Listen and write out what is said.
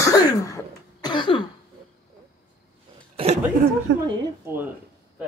What are you touching my ear for?